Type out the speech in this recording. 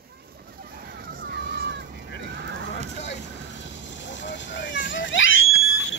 Ready? Hold on tight. Hold on tight.